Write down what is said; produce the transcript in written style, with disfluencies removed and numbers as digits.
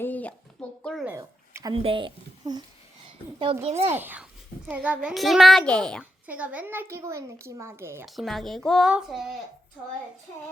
먹을래요. 안 돼요. 여기는 제가 맨날 귀마개예요. 제가 맨날 끼고 있는 귀마개예요. 귀마개고 저의 최애.